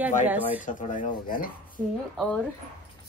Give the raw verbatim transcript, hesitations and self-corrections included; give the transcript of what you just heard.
White white सा थोड़ा हो गया ना। और।